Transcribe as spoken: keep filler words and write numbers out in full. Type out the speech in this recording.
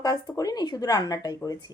কাজ তো করিনি, শুধু রান্নাটাই করেছি।